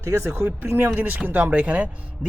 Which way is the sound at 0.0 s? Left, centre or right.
Right.